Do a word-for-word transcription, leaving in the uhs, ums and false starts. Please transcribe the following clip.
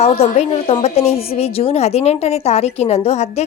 ಸಾವಿರದ ಒಂಬೈನೂರ ತೊಂಬತ್ತನೇ ಇಸವಿ ಜೂನ್ ಹದಿನೆಂಟನೇ ತಾರೀಕಿನಂದು ಅಧ್ಯಕ್ಷ.